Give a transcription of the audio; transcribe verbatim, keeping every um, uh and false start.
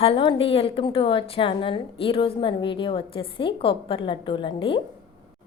Hello అండి, welcome to our channel. ఈరోజు మన వీడియో వచ్చేసి కొబ్బరి లడ్డూలండి.